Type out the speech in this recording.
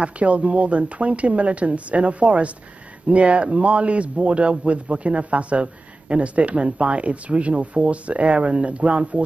Have killed more than 20 militants in a forest near Mali's border with Burkina Faso. In a statement by its regional force, air and ground force.